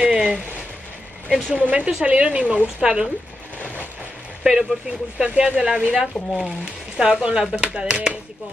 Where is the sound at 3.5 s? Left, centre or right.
Left.